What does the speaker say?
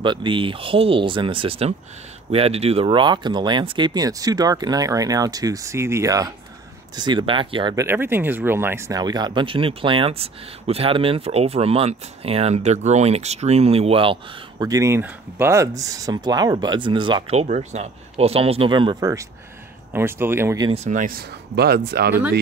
But the holes in the system, we had to do the rock and the landscaping. It's too dark at night right now to see the backyard, but everything is real nice now. We got a bunch of new plants. We've had them in for over a month and they're growing extremely well. We're getting buds, some flower buds, and this is October. It's not, well, it's almost November 1st. And we're getting some nice buds out of the